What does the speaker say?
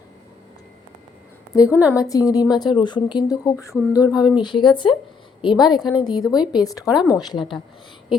দেখুন আমার চিংড়ি মাছ আর রসুন কিন্তু খুব সুন্দরভাবে মিশে গেছে। এবার এখানে দিয়ে দেবো এই পেস্ট করা মশলাটা।